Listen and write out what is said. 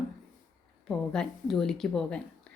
പോകാൻ, ജോലിക്ക് പോകാൻ.